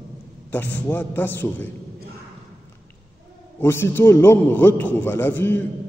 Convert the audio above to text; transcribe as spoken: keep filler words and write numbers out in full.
Ta foi t'a sauvé. Aussitôt l'homme retrouva la vue.